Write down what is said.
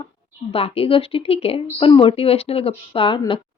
बाकी गोष्टी ठीक आहे, पण मोटिवेशनल गप्पा.